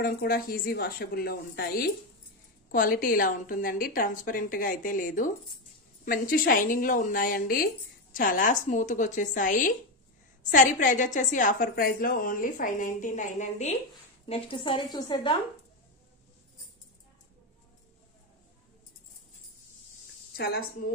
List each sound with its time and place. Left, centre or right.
0.0 s a woman's voice: left; by 15.3 s centre
20.3 s a woman's voice: left